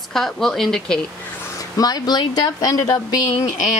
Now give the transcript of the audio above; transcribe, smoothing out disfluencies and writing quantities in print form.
Cut will indicate. My blade depth ended up being